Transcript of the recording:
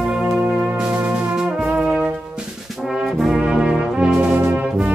(no speech)